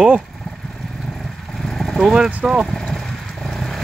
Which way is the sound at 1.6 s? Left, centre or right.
Centre.